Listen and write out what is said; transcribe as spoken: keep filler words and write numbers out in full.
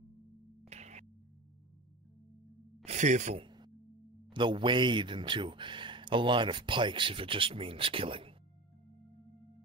Fearful. They'll wade into a line of pikes if it just means killing.